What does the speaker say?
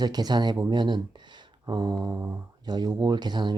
계산해 보면은 요걸 계산하면.